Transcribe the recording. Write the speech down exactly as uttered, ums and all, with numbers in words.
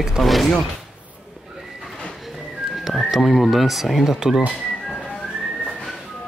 Que tava ali, ó. Tá, tamo em mudança ainda, tudo.